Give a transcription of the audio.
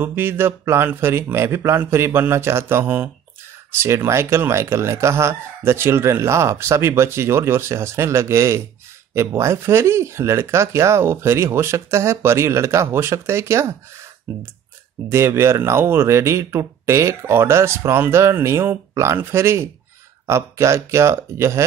Be the plant fairy, मैं भी plant फेरी बनना चाहता हूँ। सेड माइकल, माइकल ने कहा। The children laughed, सभी बच्चे जोर जोर से हंसने लगे। ए बॉय फेरी, लड़का क्या वो फेरी हो सकता है, परी लड़का हो सकता है क्या? They were now ready to take orders from the new plant fairy. अब क्या क्या जो है।